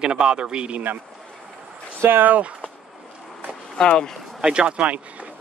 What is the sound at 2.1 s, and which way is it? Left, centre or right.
Speech, right.